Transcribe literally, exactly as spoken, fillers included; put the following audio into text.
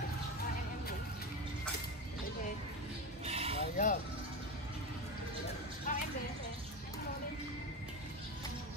À, em em nghỉ. Để về. Rồi vô. À, em về em về. Em vô đi.